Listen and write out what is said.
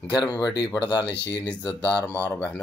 घर में बैठी पर्दा नशीन इज्जतदार माँ और बहनों।